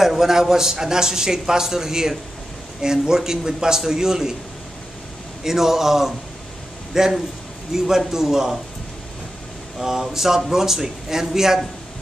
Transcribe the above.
When I was an associate pastor here and working with Pastor Yuli, then we went to South Brunswick, and we had